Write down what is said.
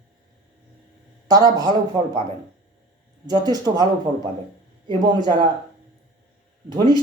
তারা ভালো ফল পাবেন, যথেষ্ট ভালো ফল পাবেন। এবং যারা ধনিষ্ঠা।